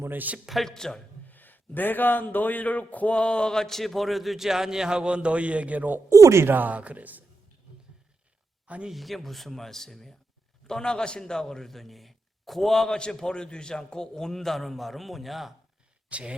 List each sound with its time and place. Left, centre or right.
0.1 s speech: right
0.6 s a man's voice: centre
1.3 s a man's voice: left; by 6.0 s right
6.4 s speech: right
6.7 s speech: right
8.9 s a man's voice: centre
16.0 s speech: right